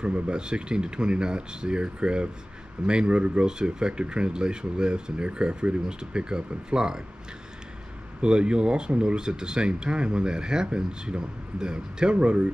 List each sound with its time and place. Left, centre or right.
0.0 s speech: right
8.2 s speech: right